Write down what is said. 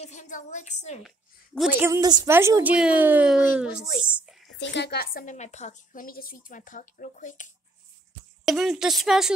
Give him the elixir. Let's give him the special juice. Wait. I think I got some in my pocket. Let me just reach my pocket real quick. Give him the special.